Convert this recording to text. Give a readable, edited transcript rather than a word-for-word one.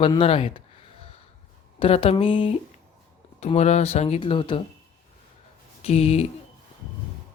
बनणार आहेत. तर आता मी तुम्हाला सांगितलं होतं की.